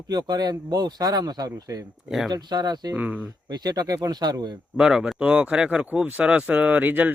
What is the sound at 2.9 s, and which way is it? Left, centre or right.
Speech, centre.